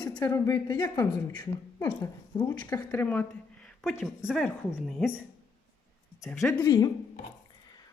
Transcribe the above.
Це робити, як вам зручно. Можна в ручках тримати. Потім зверху вниз. Це вже дві.